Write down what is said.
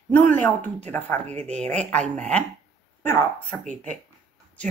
Non le ho tutte da farvi vedere, ahimè, però sapete,